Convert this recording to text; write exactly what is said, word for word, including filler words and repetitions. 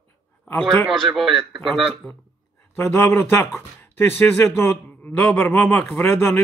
Uvek Al to je, može bolje, tako da... al to, to je dobro tako. Ti si izuzetno dobar momak, vredan.